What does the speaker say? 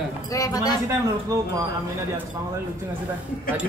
Gimana sih Teh menurut lu kalau Ameena di atas panggung tadi lucu nggak sih Teh? Tadi.